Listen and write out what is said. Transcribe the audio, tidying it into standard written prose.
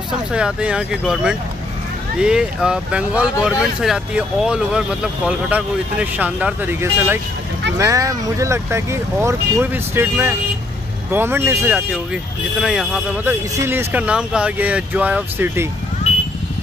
मौसम सजाते हैं यहाँ के गवर्नमेंट। ये बंगाल गवर्नमेंट सजाती है ऑल ओवर, मतलब कोलकाता को इतने शानदार तरीके से। लाइक मुझे लगता है कि और कोई भी स्टेट में गवर्नमेंट नहीं सजाती होगी जितना यहाँ पे, मतलब इसीलिए इसका नाम कहा गया है Joy of city.